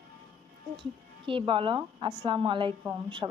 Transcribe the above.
কি বলো? আসসালামু আলাইকুম সবাই।